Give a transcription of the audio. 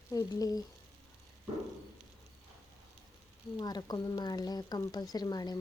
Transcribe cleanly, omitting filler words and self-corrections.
ಇಡ್ಲಿ ವಾರಕ್ಕೊಮ್ಮೆ ಮಾಡಲೇ ಕಂಪಲ್ಸರಿ ಮಾಡೇ.